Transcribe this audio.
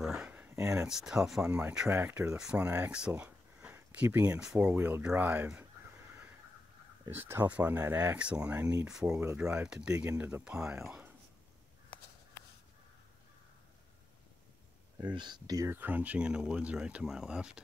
And it's tough on my tractor, the front axle. Keeping it in four-wheel drive is tough on that axle, and I need four-wheel drive to dig into the pile. There's deer crunching in the woods right to my left.